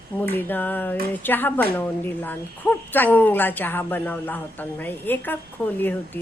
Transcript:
मुलीनं चहा बनवून दिला आणि खूप चांगला चहा बनवला होता. म्हणजे एकच खोली होती.